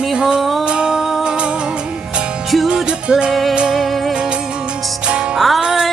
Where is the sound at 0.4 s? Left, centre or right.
Centre.